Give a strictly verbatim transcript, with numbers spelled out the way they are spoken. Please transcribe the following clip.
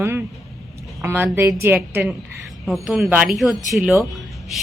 আমাদের যে একটা নতুন বাড়ি হচ্ছিল।